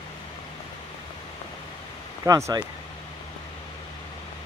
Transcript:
Kansai.